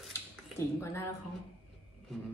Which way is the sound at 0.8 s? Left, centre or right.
Centre.